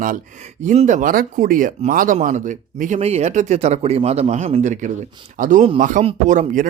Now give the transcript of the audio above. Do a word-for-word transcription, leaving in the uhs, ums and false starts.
இந்த வரக்கூடிய மாதமானது மிக மிக ஏற்றத்தை தரக்கூடிய மாதமாக அமைந்திருக்கிறது. அதுவும் மகம் பூரம் இரண்டு.